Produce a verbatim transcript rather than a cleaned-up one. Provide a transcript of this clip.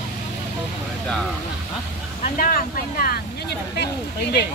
Pandang, pandang. Nyanyi. Pendek.